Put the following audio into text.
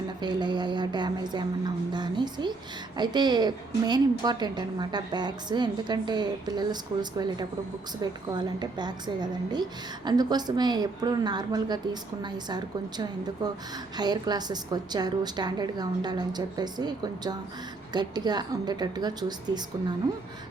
Fail అయ్యాయా, damage ఏమన్నా ఉందా అనేసి. అయితే మెయిన్ ఇంపార్టెంట్ అనమాట బ్యాగ్స్. ఎందుకంటే పిల్లలు స్కూల్స్కి వెళ్ళేటప్పుడు బుక్స్ పెట్టుకోవాలంటే బ్యాగ్సే కదండి. అందుకోసమే ఎప్పుడు నార్మల్గా తీసుకున్న ఈసారి కొంచెం ఎందుకో హైయర్ క్లాసెస్కి వచ్చారు, స్టాండర్డ్గా ఉండాలని చెప్పేసి కొంచెం గట్టిగా ఉండేటట్టుగా చూసి తీసుకున్నాను.